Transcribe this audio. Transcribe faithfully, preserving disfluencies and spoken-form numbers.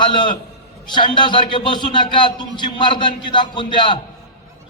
आलं. शंडासारखे बसू नका, तुमची मर्दानकी दाखवून द्या.